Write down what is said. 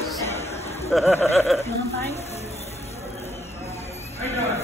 You want a bite?